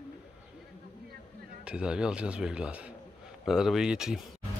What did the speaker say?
Tedavi alacağız bu evladı. Ben arabayı getireyim.